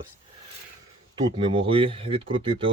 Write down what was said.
Тут не могли відкрутити.